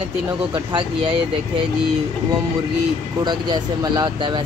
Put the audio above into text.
तीनों को इकट्ठा किया है। ये देखें जी, वो मुर्गी कुड़क जैसे मला होता है।